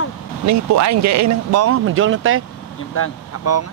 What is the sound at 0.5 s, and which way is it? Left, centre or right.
Speech, right.